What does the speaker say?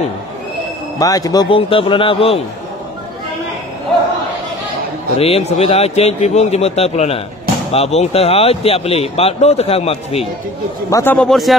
បាទ ជាមួយវងទៅប្លណាវងត្រៀមសវិតហើយចេញពីវងជាមួយទៅប្លណាបាទវងទៅហើយតាក់ពលីបាទដូរទៅខាងមកឆ្វេងបាទថាបងប្អូន។